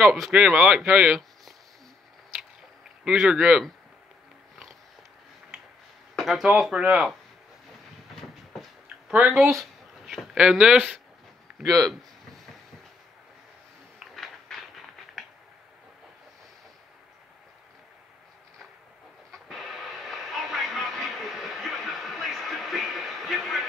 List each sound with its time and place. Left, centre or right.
0.0 s speech: centre
3.1 s speech: centre
6.1 s speech: centre
8.8 s a sound: centre
9.3 s speech: centre
11.6 s speech: centre
14.1 s a sound: centre
19.3 s music: centre